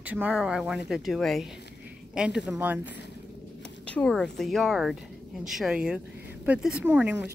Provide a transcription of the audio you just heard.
Tomorrow I wanted to do a end of the month tour of the yard and show you, but this morning was